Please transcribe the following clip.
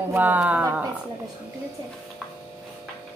Wow. ঠিক আছে।